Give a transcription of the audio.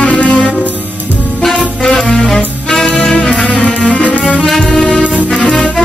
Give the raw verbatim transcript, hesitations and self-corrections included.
(no speech)